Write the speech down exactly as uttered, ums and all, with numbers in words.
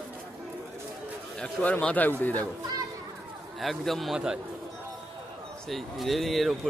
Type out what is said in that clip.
একেবারে মাথায় উঠেছে দেখো, একদম মাথায়, সেই রেলিংয়ের ওপর।